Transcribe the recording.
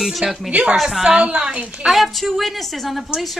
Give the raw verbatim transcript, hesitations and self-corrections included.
You choked me the first You are so time. lying, Kim. I have two witnesses on the police.